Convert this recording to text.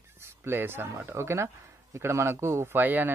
Place అనమాట. ఓకేనా, ఇక్కడ మనకు 5 అనే